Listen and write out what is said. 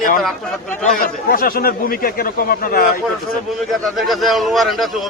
আত্মসাৎ করে চলে গেছে। প্রশাসনের ভূমিকা কিরকম আপনারা প্রশাসনের ভূমিকা তাদের কাছে ওয়ারেন্ট আছে।